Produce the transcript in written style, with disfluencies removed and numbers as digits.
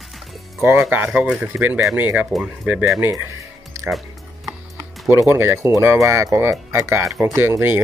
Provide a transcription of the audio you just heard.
กรองอากาศเขาก็จะเป็นแบบนี้ครับผมแบบนี้ ครับ ผู้ลางคนก็อยากรู้เนาะว่ากรองอากาศของเครื่องตัวนี้